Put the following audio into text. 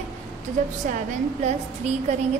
तो जब 7 प्लस 3 करेंगे।